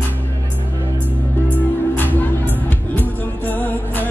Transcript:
Людям так.